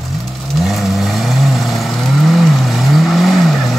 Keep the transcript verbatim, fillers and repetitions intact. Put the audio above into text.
(no speech)